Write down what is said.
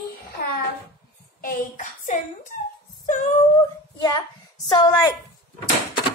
Have a cousin, so yeah, so like.